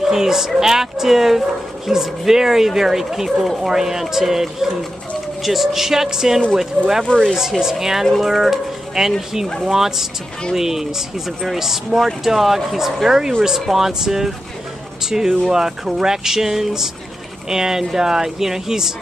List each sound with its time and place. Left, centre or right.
0.0 s speech: centre
7.1 s speech: centre
7.6 s speech: centre